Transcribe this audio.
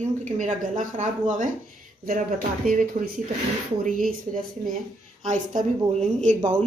हूँ क्योंकि मेरा गला ख़राब हुआ हुआ है, ज़रा बताते हुए थोड़ी सी तकलीफ़ हो रही है, इस वजह से मैं आहिस्ता भी बोल रही हूँ। एक बाउल।